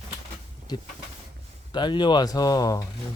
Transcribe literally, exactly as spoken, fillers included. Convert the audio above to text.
이렇게 딸려와서.